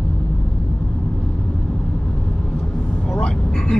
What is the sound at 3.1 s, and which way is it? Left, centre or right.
Vehicle, left.